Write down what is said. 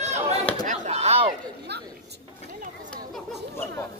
That's an out.